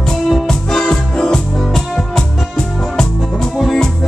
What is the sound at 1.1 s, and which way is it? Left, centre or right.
Music, centre.